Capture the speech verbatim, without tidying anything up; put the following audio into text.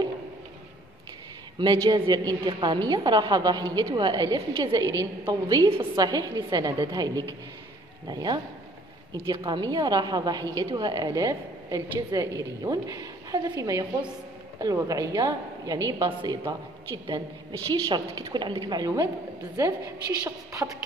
مجازر انتقامية راح ضحيتها آلاف الجزائريين. توظيف الصحيح لسندات هاي لك هنايا انتقامية راح ضحيتها آلاف الجزائريون. هذا فيما يخص الوضعية، يعني بسيطة جدا، ماشي شرط كي تكون عندك معلومات بزاف، ماشي شرط تحط.